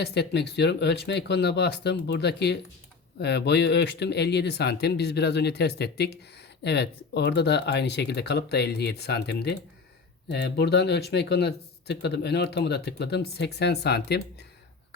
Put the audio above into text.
Test etmek istiyorum. Ölçme ikonuna bastım. Buradaki boyu ölçtüm. 57 santim. Biz biraz önce test ettik. Evet, orada da aynı şekilde kalıp da 57 santimdi. Buradan ölçme ikonuna tıkladım. Ön ortamı da tıkladım. 80 santim.